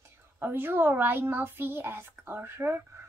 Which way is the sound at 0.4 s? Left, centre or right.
Right.